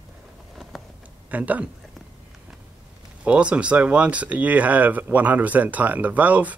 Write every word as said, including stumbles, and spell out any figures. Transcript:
And done. Awesome. So once you have one hundred percent tightened the valve,